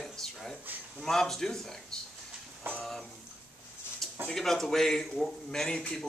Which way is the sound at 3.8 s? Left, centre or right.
Left.